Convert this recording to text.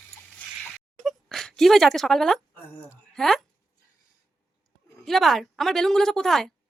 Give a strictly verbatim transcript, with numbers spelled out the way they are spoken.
কি হয়েছে আজকে সকালবেলা? হ্যাঁ, কি ব্যাপার? আমার বেলুনগুলো সব কোথায়?